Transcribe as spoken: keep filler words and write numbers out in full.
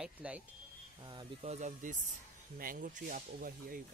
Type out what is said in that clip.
Light, uh, because of this mango tree up over here.